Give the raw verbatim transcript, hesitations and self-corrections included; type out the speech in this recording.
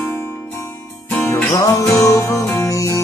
You're all over me.